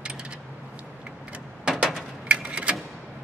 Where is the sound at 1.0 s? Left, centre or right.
Centre.